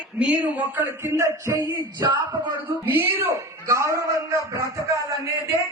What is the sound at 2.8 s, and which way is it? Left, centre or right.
A man's voice, right.